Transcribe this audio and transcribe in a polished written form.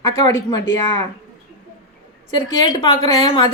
அக்கா அடிக்க மாட்டியா? சரி, கேட்டு பார்க்குறேன்.